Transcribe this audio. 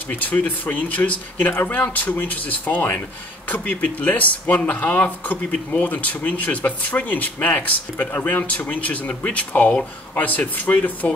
To be 2 to 3 inches. You know, around 2 inches is fine. Could be a bit less, 1.5, could be a bit more than 2 inches, but 3 inch max, but around 2 inches. And the ridgepole, I said 3 to 4